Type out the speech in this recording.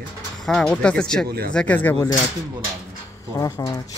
Ha, o'rtasida Заказ ga bo'lyapti. Заказ ga bo'lyapti. Butun bo'ladi. Ha.